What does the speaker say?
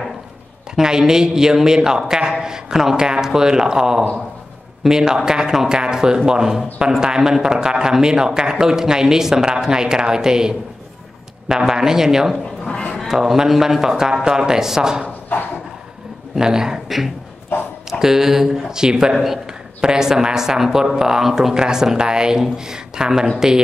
ថ្ងៃនេះយើងមានឱកាសក្នុងការធ្វើល្អ មានឱកាសក្នុងការធ្វើបុណ្យ ប៉ុន្តែមិនប្រកាសថាមានឱកាសដូចថ្ងៃនេះសម្រាប់ថ្ងៃក្រោយទេ។ ដល់បានទេញាតិញោម? ក៏មិនប្រកាសតល់តែសោះហ្នឹង។ គឺជីវិតព្រះសម្មាសម្ពុទ្ធព្រះអង្គទ្រង់ត្រាស់សម្ដែងថាមិនទៀ